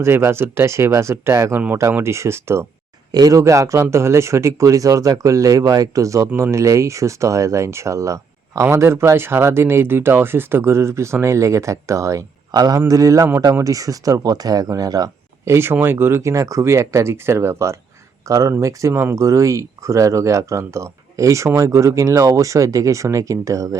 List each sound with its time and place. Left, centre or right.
0.0 s speech: right
3.1 s speech: right
12.5 s speech: right
15.4 s speech: right
16.2 s speech: right